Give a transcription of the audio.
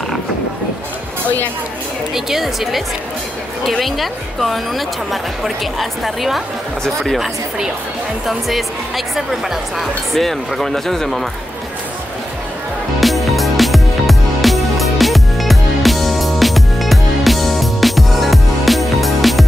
Oigan, y quiero decirles que vengan con una chamarra, porque hasta arriba hace frío. Hace frío. Entonces hay que estar preparados nada más. Bien, recomendaciones de mamá.